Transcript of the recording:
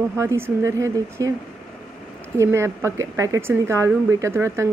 बहुत ही सुंदर है। देखिए ये मैं पैकेट से निकाल रही हूँ, बेटा थोड़ा तंग।